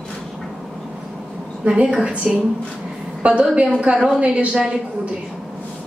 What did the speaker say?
На веках тень, подобием короны лежали кудри.